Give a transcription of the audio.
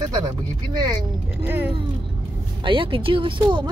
Kita tak nak pergi Penang. Ayah kerja besok.